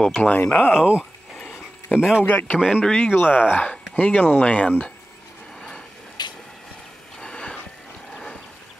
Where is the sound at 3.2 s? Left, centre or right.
Left.